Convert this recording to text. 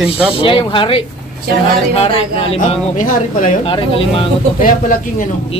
King crab. Siya yung hari. Siya ang hari ng hari na alimango. May hari pala yun? Hari ng alimango to. Kaya pala king ano?